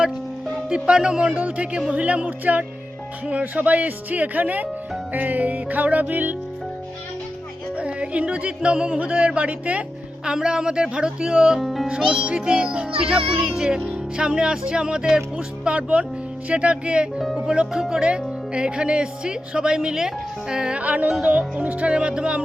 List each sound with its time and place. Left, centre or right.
0.7 s a woman's voice: centre; by 6.3 s right
7.8 s a woman's voice: right
10.2 s a woman's voice: centre
11.6 s speech: centre
11.9 s a woman's voice: centre
13.5 s a woman's voice: centre
17.2 s a woman's voice: centre
20.7 s speech: right